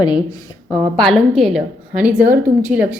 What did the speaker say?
पालन केलं आणि जर तुमची लक्ष.